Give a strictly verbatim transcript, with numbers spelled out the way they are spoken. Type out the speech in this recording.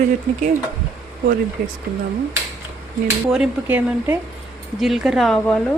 చట్నీకి పోరింపు వేసుకుందాము. నేను పోరింపుకి ఏమంటే జీలకర్ర, ఆవాలు.